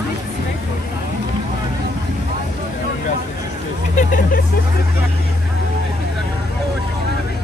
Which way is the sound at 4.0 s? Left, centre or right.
Left.